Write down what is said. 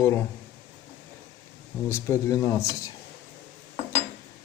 ЛСП-12.